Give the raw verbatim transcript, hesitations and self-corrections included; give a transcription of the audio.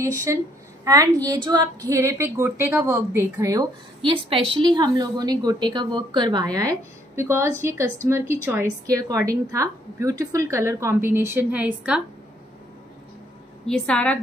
And ये जो आप घेरे पे गोटे का वर्क देख रहे हो, ये स्पेशली हम लोगों ने गोटे का वर्क करवाया है because ये कस्टमर की चॉइस के अकॉर्डिंग था। Beautiful colour combination है इसका। ये सारा।